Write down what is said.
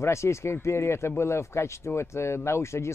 В Российской империи это было в качестве вот научной.